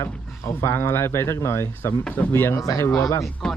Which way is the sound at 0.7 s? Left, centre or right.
Left.